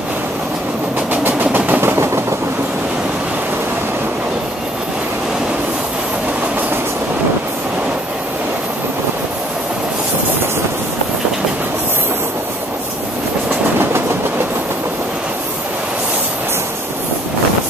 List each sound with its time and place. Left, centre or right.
1.2 s vehicle: right